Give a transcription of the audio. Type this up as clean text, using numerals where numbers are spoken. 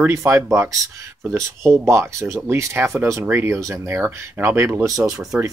35 bucks for this whole box. There's at least half a dozen radios in there, and I'll be able to list those for 35.